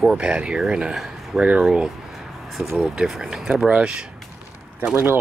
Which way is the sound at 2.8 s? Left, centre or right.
Centre.